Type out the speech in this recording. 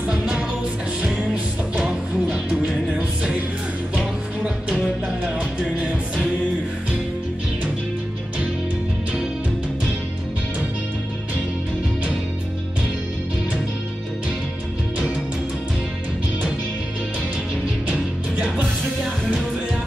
Установу, скажы ім, што Бог уратуе не ўсіх, Бог уратуе далёка не ўсіх. Я бачу, як людзі.